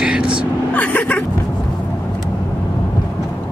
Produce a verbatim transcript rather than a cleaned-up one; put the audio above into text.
Tits.